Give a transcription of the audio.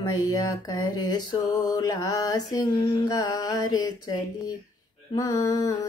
मैया करे 16 सिंगार चली माँ।